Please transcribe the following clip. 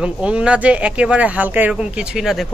এবং ওড়না যে একেবারে হালকা এরকম কিছুই না, দেখুন।